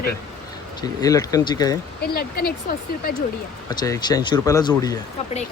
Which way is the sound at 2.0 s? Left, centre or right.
Left.